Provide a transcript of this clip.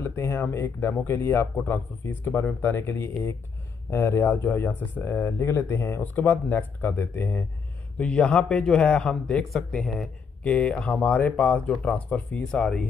लेते हैं हम एक डेमो के लिए, आपको ट्रांसफ़र फ़ीस के बारे में बताने के लिए 1 रियाल जो है यहाँ से लिख लेते हैं। उसके बाद नेक्स्ट कर देते हैं। तो यहाँ पे जो है हम देख सकते हैं कि हमारे पास जो ट्रांसफ़र फ़ीस आ रही है।